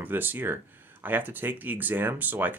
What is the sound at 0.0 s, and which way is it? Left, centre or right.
Speech, right.